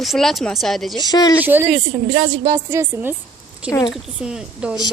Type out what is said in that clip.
Fırlatma sadece. Şöyle tutuyorsunuz. Birazcık bastırıyorsunuz. Kibrit kutusunu doğru.